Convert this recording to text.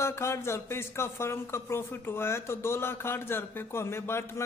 2,08,000 रुपये इसका फर्म का प्रॉफिट हुआ है, तो 2,08,000 रुपये को हमें बांटना।